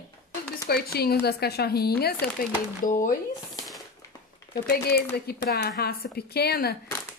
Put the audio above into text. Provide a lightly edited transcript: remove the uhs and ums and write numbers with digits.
Os biscoitinhos das cachorrinhas, eu peguei dois. Eu peguei esse daqui pra raça pequena.